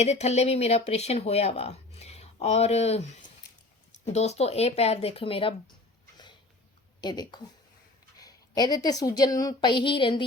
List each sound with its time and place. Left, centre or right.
0.0 s speech: left
7.0 s a woman's voice: centre